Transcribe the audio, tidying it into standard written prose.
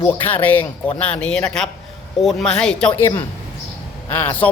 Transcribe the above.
บวกค่าแรงก่อนหน้านี้นะครับ โอนมาให้เจ้าเอ็ม ซ่อม